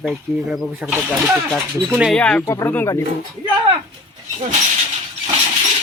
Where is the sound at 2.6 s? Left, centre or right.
Left.